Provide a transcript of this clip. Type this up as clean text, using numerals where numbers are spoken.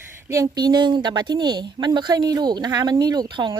เลี้ยงปีหนึ่งแต่บัดที่นี่มันบ่เคยมีลูกนะคะ มันมีลูกท้อง